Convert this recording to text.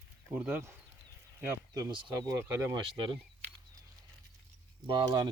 Burada yaptığımız kabuğa kalem ağaçların bağlarını.